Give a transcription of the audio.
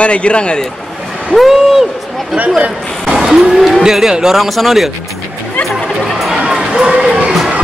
Gimana, girang gak dia? Semua tidur. Dil, Dil, dorong ke sono, Dil.